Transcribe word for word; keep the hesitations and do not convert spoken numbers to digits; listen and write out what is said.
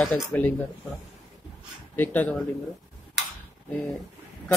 Welding करो, थोड़ा एक टाका वेल्डिंग करो। ये।